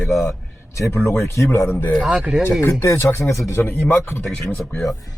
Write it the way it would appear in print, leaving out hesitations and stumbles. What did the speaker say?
제가 제 블로그에 기입을 하는데 아, 그래요? 예. 제가 그때 작성했을 때 저는 이 마크도 되게 재밌었고요.